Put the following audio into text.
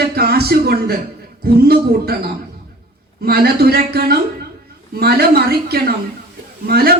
കാശുകൊണ്ട് കുന്നുകൂട്ടണം, മല തുരക്കണം, മല മറിക്കണം, മല.